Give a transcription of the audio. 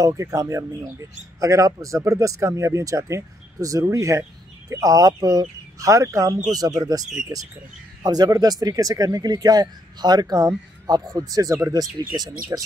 हो के कामयाब नहीं होंगे। अगर आप ज़बरदस्त कामयाबियाँ चाहते हैं तो ज़रूरी है कि आप हर काम को ज़बरदस्त तरीके से करें। अब ज़बरदस्त तरीके से करने के लिए क्या है, हर काम आप खुद से ज़बरदस्त तरीके से नहीं कर।